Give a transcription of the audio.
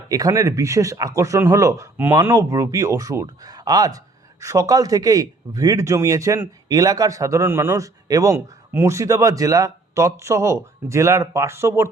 এখানের বিশেষ আকর্ষণ হলো মানবরূপী অসুর। আজ সকাল থেকেই ভিড় জমিয়েছেন এলাকার সাধারণ মানুষ এবং মুর্শিদাবাদ জেলা তৎসহ জেলার পার্শ্ববর্তী।